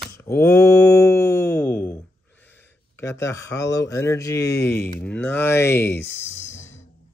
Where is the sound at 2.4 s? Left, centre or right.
Centre.